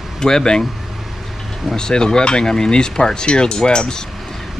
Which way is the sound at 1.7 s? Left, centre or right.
Centre.